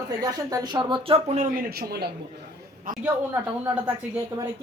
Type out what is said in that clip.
থেকে আসেন তাহলে সর্বোচ্চ 15 মিনিট সময় লাগবে। গিয়ে ওনাটা থাকছে গিয়ে একেবারে।